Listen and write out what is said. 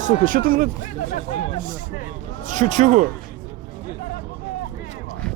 Слухай, що ти мене? Що, чого?